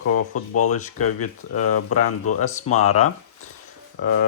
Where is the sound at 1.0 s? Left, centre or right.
Left.